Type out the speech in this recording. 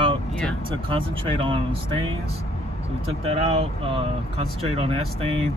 To concentrate on stains. So we took that out, concentrate on that stain.